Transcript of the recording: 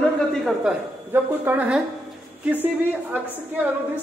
गति करता है, जब कोई कण है किसी भी अक्ष के अनुदिश।